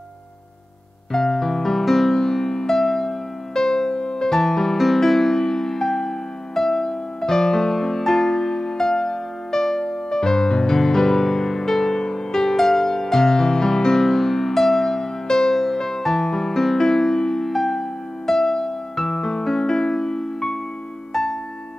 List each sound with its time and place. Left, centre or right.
1.1 s music: centre
2.0 s music: centre
4.3 s music: centre
9.5 s music: centre
10.7 s music: centre
15.0 s music: left